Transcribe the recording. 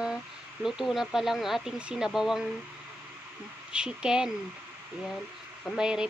Luto na palang ating sinabawang chicken. Ayan. May